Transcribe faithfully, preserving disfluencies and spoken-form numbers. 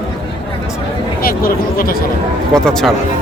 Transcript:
একবারে কোনো কথা ছাড়া। কথা ছাড়া।